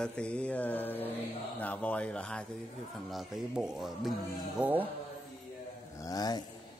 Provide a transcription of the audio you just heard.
Cái ngà voi là hai cái phần là cái bộ bình gỗ. Đấy.